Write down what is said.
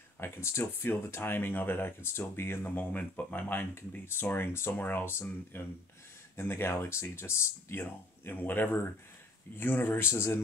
I can still feel the timing of it. I can still be in the moment, but my mind can be soaring somewhere else in the galaxy, just, you know, in whatever universe is in.